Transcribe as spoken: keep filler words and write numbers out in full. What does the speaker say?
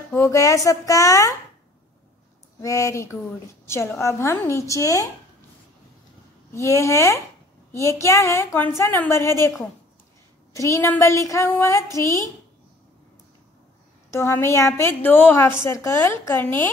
हो गया सबका? Very good. चलो अब हम नीचे, ये है, ये क्या है, कौन सा नंबर है? देखो थ्री नंबर लिखा हुआ है, थ्री। तो हमें यहाँ पे दो हाफ सर्कल करने।